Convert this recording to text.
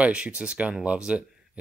Everybody shoots this gun loves it.